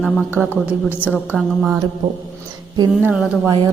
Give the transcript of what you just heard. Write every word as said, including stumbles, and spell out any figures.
മക്കളെ കൊതി പിടിച്ചതൊക്കെ അങ്ങ് മാറിപ്പോവും. പിന്നുള്ളത് വയർ.